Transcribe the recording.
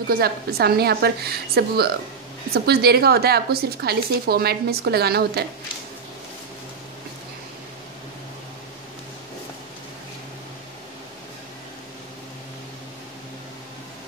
Because आप सामने यहाँ पर सब कुछ दे रखा होता है, आपको सिर्फ खाली सही फॉर्मेट में इसको लगाना होता है।